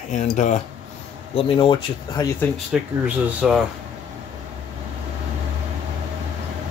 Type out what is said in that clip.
And let me know how you think stickers is.